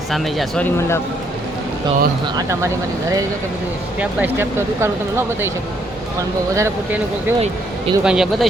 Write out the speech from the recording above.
સામે જ્યાં સોરી મંડપ. તો આટા મારી મારી ઘરે જો કે બધું step by step તો દુકાન હું તમને ન બતાવી શકું, પણ બહુ વધારે પૂરતી અનુકૂળ હોય એ દુકાન જ્યાં બતાવી.